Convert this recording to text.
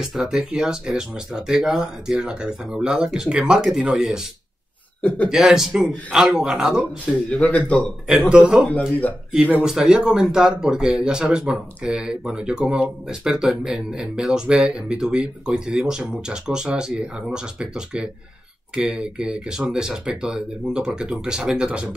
Estrategias, eres un estratega, tienes la cabeza amueblada, que es que en marketing hoy ya es algo ganado. Sí, yo creo que en todo. En todo. En la vida. Y me gustaría comentar, porque ya sabes, bueno, que bueno, yo como experto en B2B, en B2B, coincidimos en muchas cosas y algunos aspectos que son de ese aspecto del mundo, porque tu empresa vende a otras empresas.